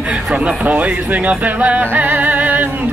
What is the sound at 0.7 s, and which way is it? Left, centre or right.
Speech, right.